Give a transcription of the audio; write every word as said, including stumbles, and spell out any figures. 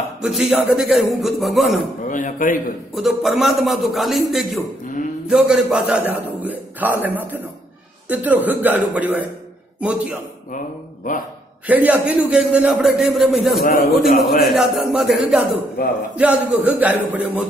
પછી જ્યાં કદી કઈ હું ખુદ ભગવાન હું, કઈ કોઈ वो तो परमात्मा तो काली देखियो जो करे पाछा जातो हुए खा ले माथे नो इतरो खग गाड़ो पड़्यो है मोतिया। વાહ. ખેડિયા પેલું કે એક દિન આપણે ટેમ રે મહિના ઓડી મોતી લાતા માથે ખગાતો જ્યાં को ખગ ગાડો પડ્યો.